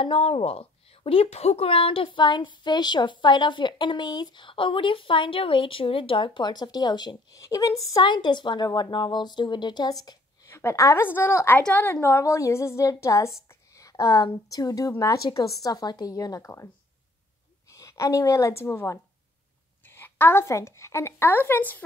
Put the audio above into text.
A narwhal. Would you poke around to find fish or fight off your enemies, or would you find your way through the dark parts of the ocean? Even scientists wonder what narwhals do with their tusk. When I was little, I thought a narwhal uses their tusk to do magical stuff like a unicorn. Anyway, let's move on. Elephant. An elephant's